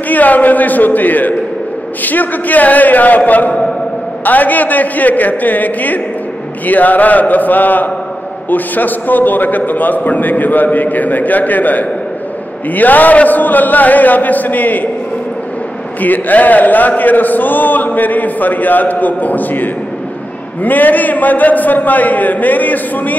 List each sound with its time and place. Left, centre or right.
0.1 s a man's voice: left
16.0 s a man's voice: left